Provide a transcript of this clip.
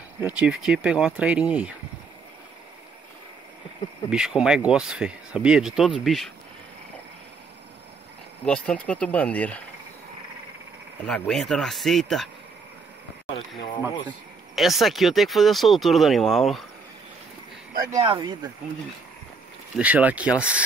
Já tive que pegar uma trairinha aí. Bicho que eu mais gosto, Fê. Sabia? De todos os bichos. Gosto tanto quanto bandeira. Não aguenta, não aceita. Essa aqui eu tenho que fazer a soltura do animal. Vai ganhar a vida, como diz. Deixa ela aqui, ela.